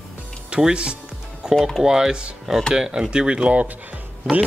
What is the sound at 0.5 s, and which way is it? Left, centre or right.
Speech, centre.